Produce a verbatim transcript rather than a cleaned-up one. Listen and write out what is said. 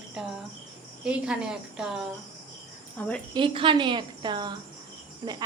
একটা, এইখানে একটা, আবার এখানে একটা, মানে।